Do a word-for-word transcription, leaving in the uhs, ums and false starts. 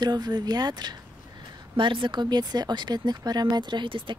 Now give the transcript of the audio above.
Zdrowy wiatr, bardzo kobiecy, o świetnych parametrach i to jest taki